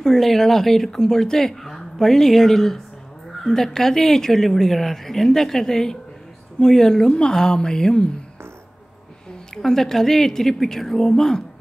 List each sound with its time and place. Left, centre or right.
0.0 s speech: centre
9.5 s speech: centre